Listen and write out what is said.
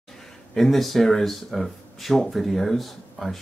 In this series of short videos, I